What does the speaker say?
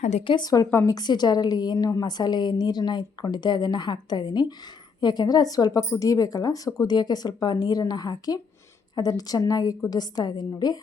ಅದಕ್ಕೆ ಸ್ವಲ್ಪ ಮಿಕ್ಸಿ ಜಾರಲ್ಲಿ ಏನು ಮಸಾಲೆ ನೀರನ್ನು ಇಟ್ಕೊಂಡಿದ್ದೆ ಅದನ್ನು ಹಾಕ್ತಾಯಿದ್ದೀನಿ. ಯಾಕೆಂದರೆ ಅದು ಸ್ವಲ್ಪ ಕುದಿಬೇಕಲ್ಲ, ಸೊ ಕುದಿಯೋಕ್ಕೆ ಸ್ವಲ್ಪ ನೀರನ್ನು ಹಾಕಿ ಅದನ್ನು ಚೆನ್ನಾಗಿ ಕುದಿಸ್ತಾ ಇದ್ದೀನಿ ನೋಡಿ.